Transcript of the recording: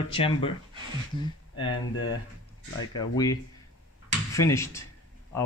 Chamber, and we finished.